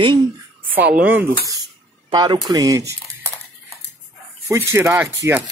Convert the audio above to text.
Nem falando para o cliente. Fui tirar aqui a